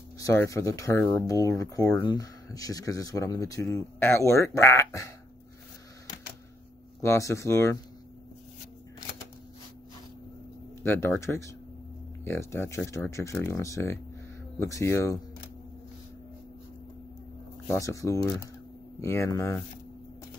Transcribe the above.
Sorry for the terrible recording. It's just because it's what I'm limited to do at work. Gossifleur. Is that Dartrix? Yes, Dartrix, Dartrix, whatever you want to say. Luxio. Gossifleur. Yanma.